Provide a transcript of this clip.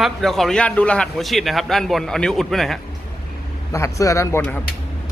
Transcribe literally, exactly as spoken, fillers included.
ครับเดี๋ยวขออนุญาตดูรหัสหัวฉีดนะครับ ด้านบนเอานิ้วอุดไว้หน่อยฮะ รหัสเสื้อด้านบนนะครับ